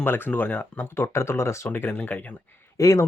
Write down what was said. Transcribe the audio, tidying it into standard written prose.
അലക്സിനോട് പറഞ്ഞാൽ നമുക്ക് തൊട്ടടുത്തുള്ള റെസ്റ്റോറൻറ്റിൽ എന്തെങ്കിലും കഴിക്കാമെന്ന്. ഏയ് നമുക്ക്.